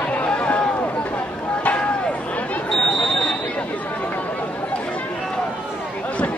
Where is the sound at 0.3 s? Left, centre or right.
Left.